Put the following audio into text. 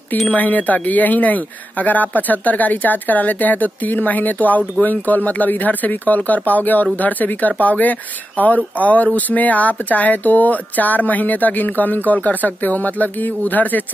3 महीने तक। यही नहीं, अगर आप 75 का रिचार्ज करा लेते हैं तो 3 महीने तो out going call, मतलब इधर से भी कॉल कर पाओगे और उधर से भी कर पाओगे, और उसमें आप चाहे तो 4 महीने तक इनकमिंग कॉल कर सकते हो, मतलब कि उधर से।